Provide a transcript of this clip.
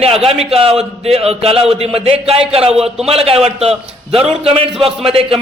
आगामी कालावधीमध्ये काय करावं, तुम्हाला काय वाटतं? जरूर कमेंट्स बॉक्समध्ये.